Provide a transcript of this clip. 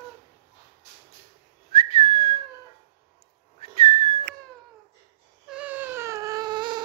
(no speech)